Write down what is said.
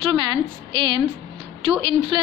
Instruments aims to influence.